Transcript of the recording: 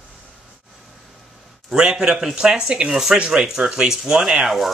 Wrap it up in plastic and refrigerate for at least 1 hour.